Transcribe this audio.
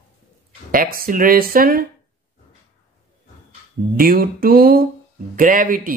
Acceleration due to gravity.